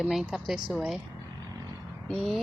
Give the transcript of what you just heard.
ไหมครับสวยๆ นี่